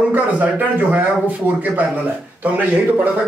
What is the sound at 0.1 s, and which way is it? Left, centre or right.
A man's voice, centre.